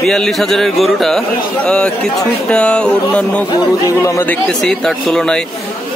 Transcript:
42,000-এর গরুটা কিছুটা অন্যান্য গরু যেগুলো আমরা দেখতেছি তার তুলনায়।